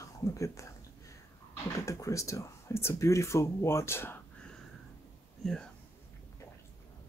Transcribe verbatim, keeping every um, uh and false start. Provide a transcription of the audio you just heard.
Look at look at the crystal. It's a beautiful watch. Yeah.